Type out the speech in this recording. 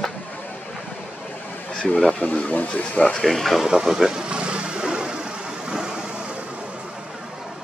See what happens once it starts getting covered up a bit.